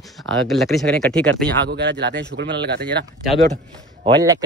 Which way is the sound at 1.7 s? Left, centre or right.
Right.